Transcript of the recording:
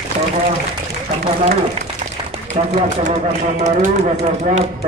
Tokoh Kampung Baru. Siap-siap tokoh Kampung Baru, siap-siap.